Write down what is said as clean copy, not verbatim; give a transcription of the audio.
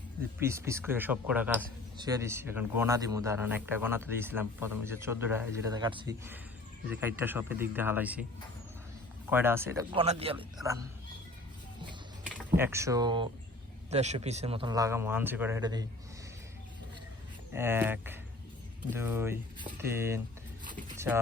Piece piece করে সব কটা গাছ শুয়ে দিচ্ছি। এখন গোনা দিব, দাঁড়ান। একটা গোনা তো দিয়েছিলাম প্রথমে, যে 14টা যেটাতে কাটছি, এই যে কাইটটা সব এদিক দিয়ে হালাইছি। কয়টা আছে এটা গোনা দিয়ে দাঁড়ান। 100-150 পিসের মতন লাগামো। আনছি কয়টা এটা দিই, 1 2 3 4।